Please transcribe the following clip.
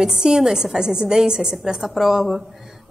Medicina, aí você faz residência, aí você presta a prova.